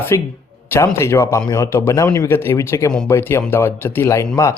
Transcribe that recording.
Traffic jam થઈ જવા પામ્યો હતો. બનાવની વિગત એવી છે કે મુંબઈથી અમદાવાદ જતી લાઇનમાં.